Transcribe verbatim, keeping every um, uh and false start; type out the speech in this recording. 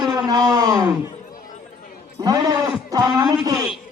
ఉన్నాయి. మూడవ స్థానానికి.